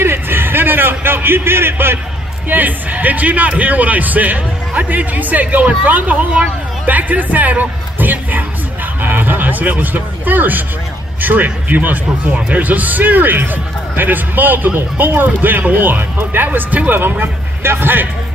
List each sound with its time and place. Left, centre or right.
0.0 s a sound: right
2.5 s a man's voice: right
17.0 s speech: right